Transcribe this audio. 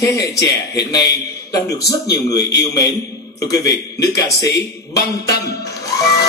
Thế hệ trẻ hiện nay đang được rất nhiều người yêu mến. Thưa quý vị, nữ ca sĩ Băng Tâm.